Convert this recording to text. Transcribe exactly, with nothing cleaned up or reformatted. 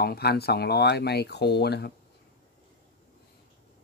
สองพันสองร้อย ไมโครนะครับ